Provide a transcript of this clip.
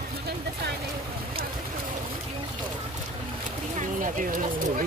Maganda sana yung ano, yung Tingnan natin yung huli.